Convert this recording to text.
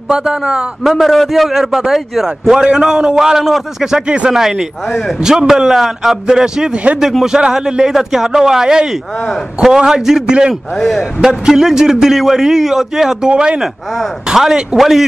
Badana ma maroodiyow cirbaday jiray. War inoonu waalan horta iska shakiisanayni. Jubbaland Cabdirashiid Xidig musharaxa liley dadkii hadhowaayay kooha jir dilen, dadkii la jirdili wariyigii odyeha duubayna xali.